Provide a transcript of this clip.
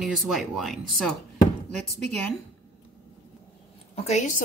Use white wine. So let's begin. Okay, so